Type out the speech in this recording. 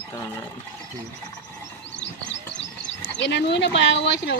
ఈయన నూనె బాగా పోసిన.